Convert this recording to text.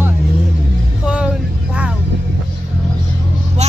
Gewoon, wauw.